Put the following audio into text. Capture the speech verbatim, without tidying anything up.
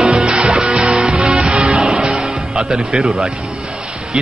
అతని పేరు రాఖీ.